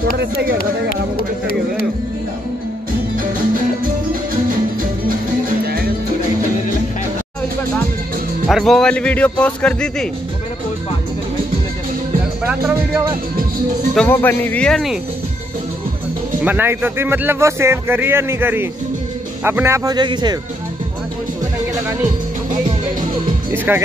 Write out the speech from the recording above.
थोड़ा रिश्ता ही करता था यार, हमको रिश्ता ही करता है। और वो वाली वीडियो पोस्ट कर दी थी, तो वो बनी हुई है नहीं? बनाई तो थी, मतलब वो सेव करी या नहीं करी? अपने आप हो जाएगी सेव। इसका।